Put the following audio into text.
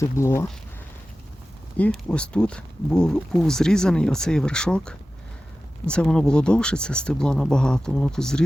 Стебло. І ось тут був зрізаний оцей вершок. Це воно було довше, це стебло набагато, воно тут зрізане.